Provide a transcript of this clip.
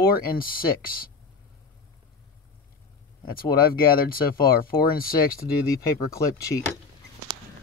4 and 6. That's what I've gathered so far. 4 and 6 to do the paperclip cheat.